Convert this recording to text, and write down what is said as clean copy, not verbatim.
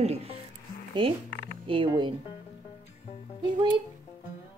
Lief. Hé? Eowyn. Eowyn.